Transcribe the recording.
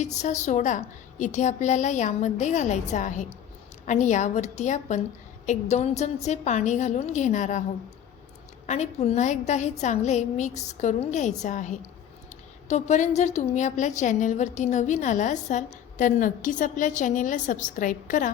सोडा इथे आपल्याला यामध्ये घालायचा आहे आणि यावरती आपण 1-2 चमचे पाणी घालून घेणार आहोत आणि पुन्हा एकदा हे चांगले मिक्स करून घ्यायचं आहे. तोपर्यंत जर तुम्ही आपल्या चॅनलवरती नवीन आला असाल तर नक्कीच आपल्या चॅनलला सबस्क्राईब करा.